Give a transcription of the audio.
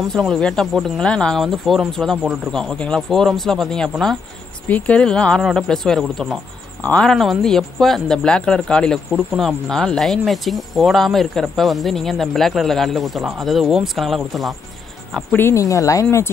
ஓம்ஸில் உங்களுக்கு வேட்டாக போட்டுங்களேன். நாங்கள் வந்து 4 ஓம்ஸில் தான் போட்டுட்ருக்கோம். ஓகேங்களா? 4 ஓம்ஸில் பார்த்தீங்க அப்படின்னா ஸ்பீக்கர் இல்லைனா ஆர்எனோட ப்ளஸ் ஒயர் கொடுத்துடணும். ஆர்எனை வந்து எப்போ இந்த பிளாக் கலர் காலியில் கொடுக்கணும் அப்படின்னா லைன் மேட்சிங் போடாமல் இருக்கிறப்ப வந்து நீங்கள் இந்த பிளாக் கலரில் காலியில் கொடுத்துடலாம். அதாவது ஓம்ஸ் கணக்கில் கொடுத்துடலாம். அப்படி நீங்கள் லைன் மேட்சிங்